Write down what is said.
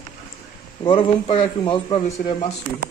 Agora vamos pegar aqui o mouse para ver se ele é macio.